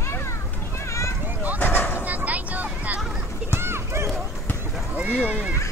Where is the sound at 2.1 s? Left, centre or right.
Right.